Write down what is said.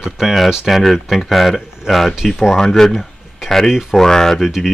The standard ThinkPad T400 caddy for the DVD.